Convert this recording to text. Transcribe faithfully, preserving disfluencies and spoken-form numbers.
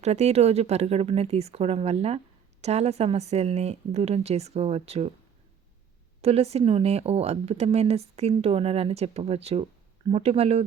ప్రతిరోజు పరగడుపునే తీసుకోవడం వల్ల చాలా సమస్యల్ని దూరం చేసుకోవచ్చు. తులసి నూనె ఓ అద్భుతమైన స్కిన్ టోనర్ అని చెప్పవచ్చు. మొటిమలు.